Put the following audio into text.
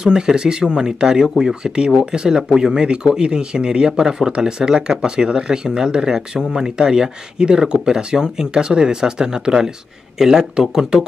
Es un ejercicio humanitario cuyo objetivo es el apoyo médico y de ingeniería para fortalecer la capacidad regional de reacción humanitaria y de recuperación en caso de desastres naturales. El acto contó